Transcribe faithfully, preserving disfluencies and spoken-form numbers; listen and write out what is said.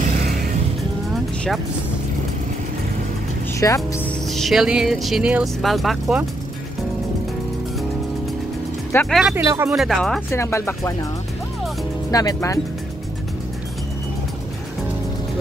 Mm, shops. Shops. Shinils Balbacua. Kaya katilaw ka muna daw, ah? Sinang balbakwa, no? Oo. Namit man?